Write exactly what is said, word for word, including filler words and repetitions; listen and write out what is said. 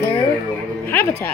Their habitat.